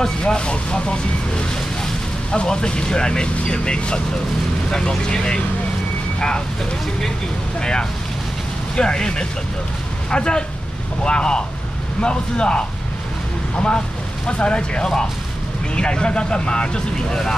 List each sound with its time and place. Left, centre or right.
0.0 s speech: left
8.7 s speech: centre